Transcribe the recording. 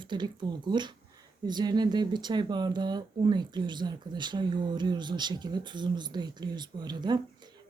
Köftelik bulgur. Üzerine de bir çay bardağı un ekliyoruz arkadaşlar. Yoğuruyoruz o şekilde. Tuzumuzu da ekliyoruz bu arada.